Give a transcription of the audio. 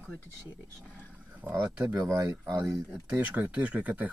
Koju ti širiš. Hvala tebi, ali teško je kad te.